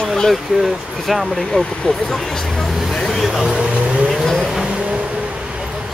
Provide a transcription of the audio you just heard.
Een leuke verzameling open kop.